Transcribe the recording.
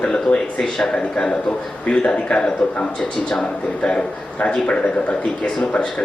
Excise శాఖ అధికారులతో, వివిధ అధికారులతో తాము చర్చించామని తెలిపారు. రాజీ పడదగ్గ ప్రతి కేసును పరిష్కరించాలని.